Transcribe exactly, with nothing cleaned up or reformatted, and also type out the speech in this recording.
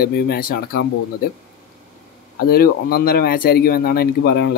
ഈ മാച്ച് നടക്കാൻ പോകുന്നത്. അതൊരു ഒന്നൊന്നര മാച്ചായിരിക്കും എന്നാണ് എനിക്ക് പറയാനുള്ളത്.